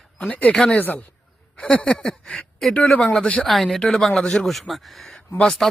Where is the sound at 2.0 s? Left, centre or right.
Centre.